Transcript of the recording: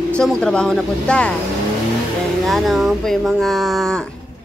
So magtrabaho na pud ta. Kaya nga po yung mga.